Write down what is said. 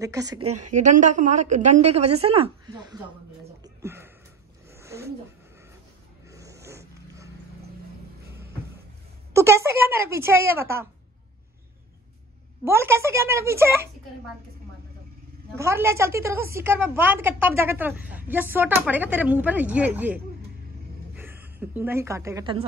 देख कैसे ये डंडा के मार, डंडे की वजह से ना। जाओ जाओ मम्मी जाओ। तू कैसे गया मेरे पीछे ये बता, बोल कैसे गया मेरे पीछे? घर ले चलती तेरे को सीकर में बांध के तब जाके तेरे ये सोटा पड़ेगा तेरे मुंह पर ना, ये नहीं काटेगा टेंशन।